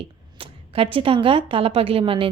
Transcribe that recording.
ఖచ్చితంగా తల పగిలిమని.